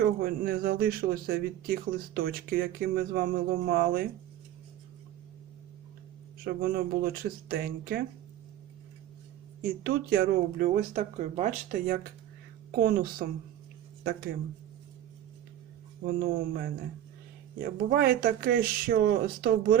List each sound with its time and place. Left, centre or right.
0.0 s speech: right
6.4 s speech: right
9.8 s speech: right
16.0 s speech: right